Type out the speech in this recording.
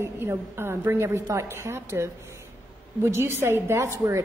bring every thought captive, would you say that's where it